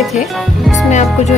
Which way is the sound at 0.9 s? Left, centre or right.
Left.